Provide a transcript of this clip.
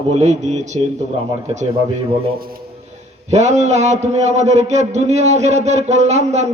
বলেই দিয়েছেন, তোমরা আমার কাছে এভাবেই বলো। হে আল্লাহ, তুমি আমাদেরকে দুনিয়া আখিরাতের কল্যাণ দান।